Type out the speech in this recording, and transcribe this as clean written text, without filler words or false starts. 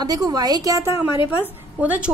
अब देखो y क्या था हमारे पास, वो था।